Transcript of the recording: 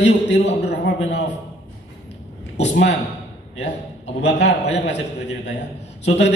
Yuk tiru Abdurrahman bin Auf, Utsman, ya, Abu Bakar, banyaklah cerita-ceritanya. Suatu.